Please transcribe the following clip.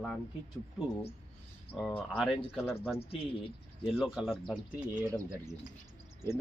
స్థలానికి చుట్టూ orange colour బంతి, ఎల్లో కలర్ బంతి వేయడం జరిగింది.